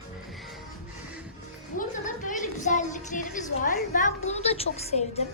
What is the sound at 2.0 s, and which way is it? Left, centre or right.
A woman's voice, left.